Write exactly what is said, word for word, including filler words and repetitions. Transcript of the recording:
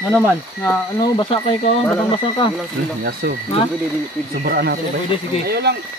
Ano man? Na ano, basa kay ka, basang-basa ka. Yaso. Ha? Sobra na to. Pwede, sige. Ayo lang.